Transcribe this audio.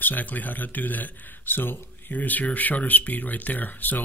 Exactly how to do that. So here's your shutter speed right there. So.